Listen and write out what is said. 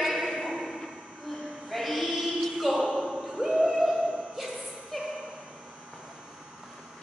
Good. Ready? Go. Do it. Yes. Here.